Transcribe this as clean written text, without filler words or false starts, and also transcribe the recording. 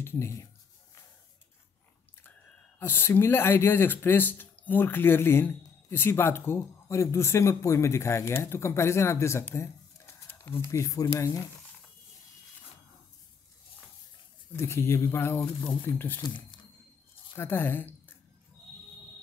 नहीं है। A similar idea is expressed more clearly in, इसी बात को और एक दूसरे में पोएम में दिखाया गया है, तो कंपैरिजन आप दे सकते हैं। अब हम पेज 4 में आएंगे। देखिए ये भी बड़ा और बहुत इंटरेस्टिंग है। कहता है।